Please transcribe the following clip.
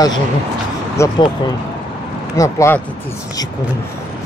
Traženo za poklon naplatiti 1000 kuna.